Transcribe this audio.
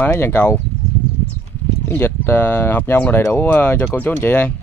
Máy dàn cầu, trứng vịt, hộp nhông là đầy đủ cho cô chú anh chị.